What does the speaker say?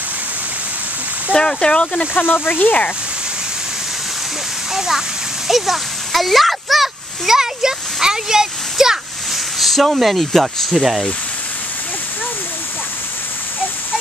They're all going to come over here. So many ducks today.